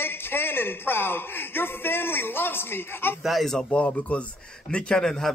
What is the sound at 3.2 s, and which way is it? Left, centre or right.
Speech, centre.